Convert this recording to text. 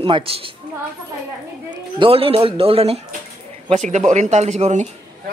March. Dool ni, dool, dool ra ni. Wasig Davao Oriental ni siguro ni.